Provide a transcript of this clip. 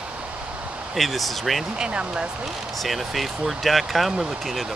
Hey, this is Randy. And I'm Leslie. SantaFeFord.com. We're looking at a